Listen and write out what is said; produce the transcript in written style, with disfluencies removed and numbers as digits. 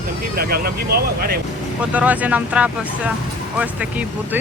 5 kg là gần 5 kg mốt á, quả này. По дорозі нам трапився ось такий будинок.